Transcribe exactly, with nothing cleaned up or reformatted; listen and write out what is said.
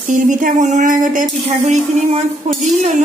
তিল পিঠা বনোৱাৰ আগতে পিঠাগুড়িখিনি মই খুন্দি ল'লোঁ।